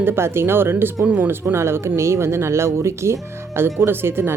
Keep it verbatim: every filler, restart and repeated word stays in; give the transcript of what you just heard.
வந்து பார்த்திங்கன்னா ஒரு ரெண்டு ஸ்பூன் மூணு ஸ்பூன் அளவுக்கு நெய் வந்து நல்லா உருக்கி அது கூட சேர்த்து நல்லா.